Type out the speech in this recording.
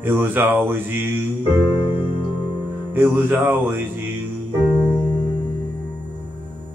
It was always you. It was always you.